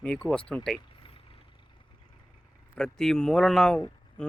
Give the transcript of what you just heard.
మీకు వస్తుంటాయి. ప్రతి మూలన.